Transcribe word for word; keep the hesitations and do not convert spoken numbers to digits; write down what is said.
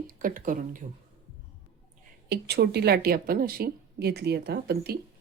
Cut करून घेऊ. एक छोटी लाटी आपण अशी घेतली, आता आपण ती.